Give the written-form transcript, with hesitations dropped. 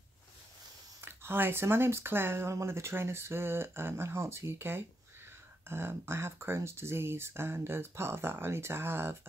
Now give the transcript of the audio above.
Hi, so my name's Claire. I'm one of the trainers for Enhansa UK. I have Crohn's disease, and as part of that I need to have